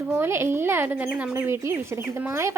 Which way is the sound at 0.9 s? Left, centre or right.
Right.